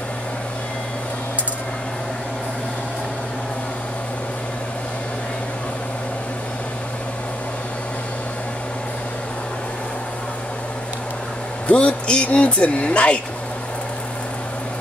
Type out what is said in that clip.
Good eating tonight.